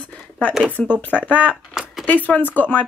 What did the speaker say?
Like bits and bobs like that. This one's got my